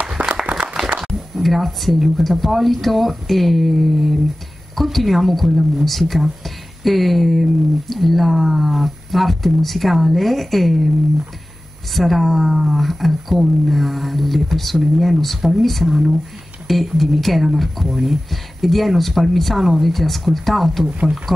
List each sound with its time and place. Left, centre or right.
0.0 s applause: right
0.8 s a sound: centre
1.3 s speech: centre
11.9 s speech: centre